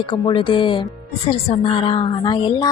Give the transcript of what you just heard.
இருக்கும் பொழுது அரசர் சொன்னாரா, நான் எல்லா